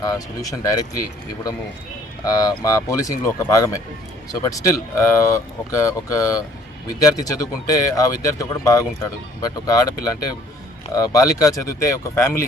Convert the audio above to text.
ఆ solution directly ఇవ్వడము మా పోలీసింగ్లో ఒక భాగమే. So but still ఒక విద్యార్థి చదువుకుంటే ఆ విద్యార్థి ఒకటి బాగుంటాడు. బట్ ఒక ఆడపిల్ల అంటే బాలిక చదివితే ఒక ఫ్యామిలీ.